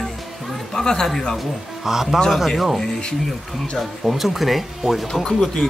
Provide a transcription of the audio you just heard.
이거 이제 빠가사리라고. 아, 빠가사리요? 예, 실명 동자개. 엄청 크네. 더 큰 것도.